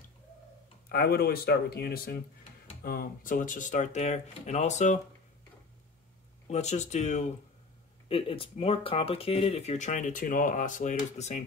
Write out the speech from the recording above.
I would always start with unison. So let's just start there. And also, let's just do, it's more complicated if you're trying to tune all oscillators at the same